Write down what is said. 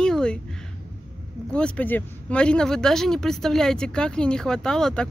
Милый. Господи, Марина, вы даже не представляете, как мне не хватало.